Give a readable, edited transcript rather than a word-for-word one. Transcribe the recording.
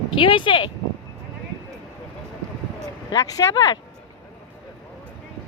কি হয়েছে? লাগছে আবার?